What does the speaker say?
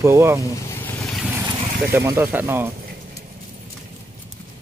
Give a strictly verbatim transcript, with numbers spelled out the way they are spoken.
Bowong. Sepeda motor sakno.